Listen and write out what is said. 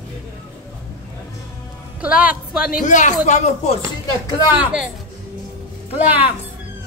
Clarks pon him foot. Clarks pon mi foot. See the Clarks. Clarks.